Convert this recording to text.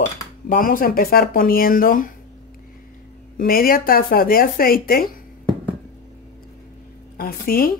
Vamos a empezar poniendo media taza de aceite. Así.